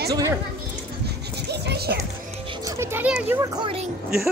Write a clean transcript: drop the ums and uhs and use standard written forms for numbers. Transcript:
He's over here. He's right here. Daddy, are you recording? Yeah.